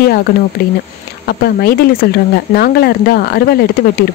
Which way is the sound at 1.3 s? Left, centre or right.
Left.